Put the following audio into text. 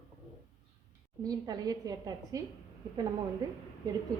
மீன் தலையை சேர்த்தாச்சு. இப்போ நம்ம வந்து எடுத்து.